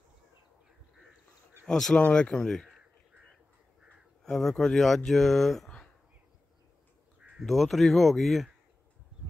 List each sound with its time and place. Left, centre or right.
1.7 s speech: centre
4.2 s speech: centre
7.2 s crow: centre
7.4 s speech: centre